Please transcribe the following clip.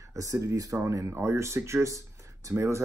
Acidity is found in all your citrus. Tomatoes